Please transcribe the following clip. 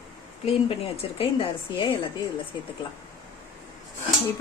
Clean பண்ணி வச்சுருக்கேன் இந்த அரிசியை எல்லாத்தையும் இதில் சேர்த்துக்கலாம். இப்போ